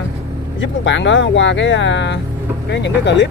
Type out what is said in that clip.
giúp các bạn đó qua những cái clip.